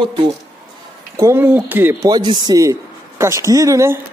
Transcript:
Motor. Como o que? Pode ser casquilho, né?